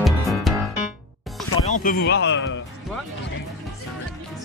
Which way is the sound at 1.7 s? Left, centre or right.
Left.